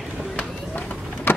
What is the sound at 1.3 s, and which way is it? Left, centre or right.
Vehicle, left.